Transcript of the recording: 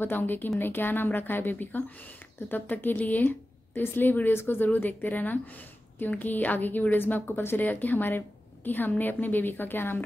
बताऊंगी कि हमने क्या नाम रखा है बेबी का। तो तब तक के लिए तो इसलिए वीडियोस को ज़रूर देखते रहना, क्योंकि आगे की वीडियोस में आपको पता चलेगा कि हमने अपने बेबी का क्या नाम।